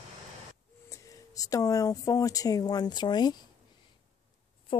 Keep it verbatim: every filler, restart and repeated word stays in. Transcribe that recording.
Style four two one three.